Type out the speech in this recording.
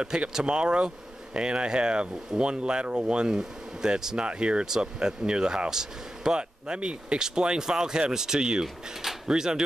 Pick up tomorrow, and I have one lateral one that's not here. It's up near the house. But let me explain file cabinets to you. The reason I'm doing